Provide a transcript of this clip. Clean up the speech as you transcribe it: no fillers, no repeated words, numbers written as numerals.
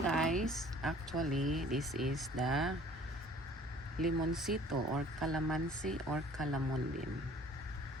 Guys, actually, this is the limoncito or calamansi or calamondin.